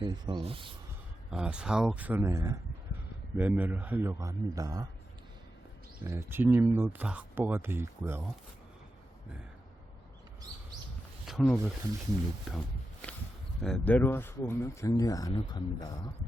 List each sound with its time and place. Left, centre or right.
0.0 s speech: centre
1.3 s speech: centre
6.1 s speech: centre
11.3 s speech: centre
12.5 s wild animals: centre
13.6 s speech: centre